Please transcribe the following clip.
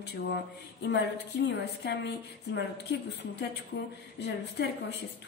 I malutkimi łezkami z malutkiego smuteczku, że lusterko się.